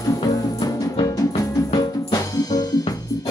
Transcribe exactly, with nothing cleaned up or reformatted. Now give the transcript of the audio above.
(no speech)